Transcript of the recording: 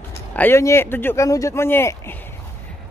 Ayo Nyik, tunjukkan wujudmu Nyik.